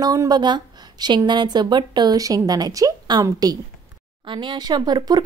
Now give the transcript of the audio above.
बनवून बघा शेंगदाण्याचं बट्ट, शेंगदाण्याची आमटी आणि अशा भरपूर.